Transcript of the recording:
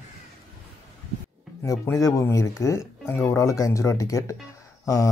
இங்கே புனித பூமி இருக்குது. அங்கே ஒரு ஆளுக்கு 5 ரூபா டிக்கெட்.